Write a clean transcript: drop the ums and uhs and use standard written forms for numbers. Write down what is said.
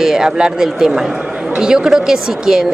Hablar del tema. Y yo creo que si quien